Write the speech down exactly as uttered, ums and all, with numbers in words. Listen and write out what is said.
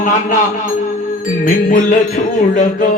నాన్న మిమ్ముల చూడగా.